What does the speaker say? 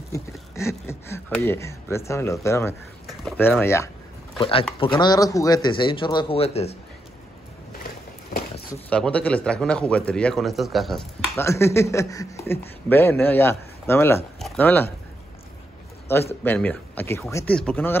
Oye, préstamelo, espérame. Espérame ya. Ay, ¿por qué no agarras juguetes? Hay un chorro de juguetes. Se da cuenta que les traje una juguetería con estas cajas. Ven, ya. Dámela, dámela. Ven, mira, aquí hay juguetes. ¿Por qué no agarras?